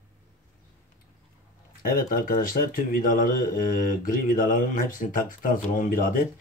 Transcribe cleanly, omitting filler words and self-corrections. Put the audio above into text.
Evet arkadaşlar, tüm vidaları, gri vidaların hepsini taktıktan sonra 11 adet.